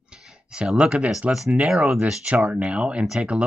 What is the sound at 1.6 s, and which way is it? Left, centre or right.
Speech, centre.